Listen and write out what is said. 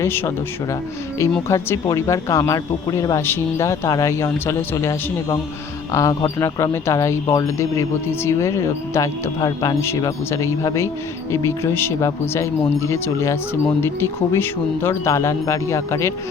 সদস্যরা। এই মুখার্জি পরিবার কামারপুকুরের বাসিন্দা, তারা এই অঞ্চলে চলে আসেন এবং ঘটনাক্রমে তারা এই বলদেব রেবতীজিউয়ের দায়িত্বভার পান সেবা পূজার। এইভাবেই এই বিগ্রহের সেবা পূজা এই মন্দিরে চলে আসছে। মন্দিরটি খুবই সুন্দর, দালান বাড়ি আকারের।